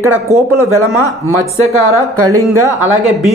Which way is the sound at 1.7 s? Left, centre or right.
Right.